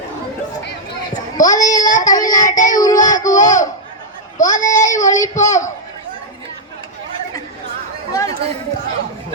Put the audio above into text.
போதையில்லா தமிழ்நாட்டை உருவாக்குவோம். போதையை ஒழிப்போம்.